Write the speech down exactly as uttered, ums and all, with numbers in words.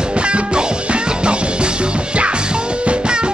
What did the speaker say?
Good God, good God. Yeah.